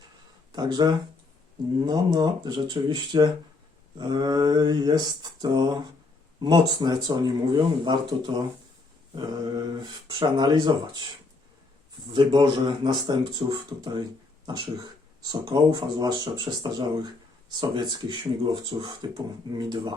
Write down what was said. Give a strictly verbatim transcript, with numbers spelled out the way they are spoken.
Także no, no, rzeczywiście jest to mocne, co oni mówią, warto to przeanalizować w wyborze następców tutaj naszych Sokołów, a zwłaszcza przestarzałych sowieckich śmigłowców typu Mi dwa.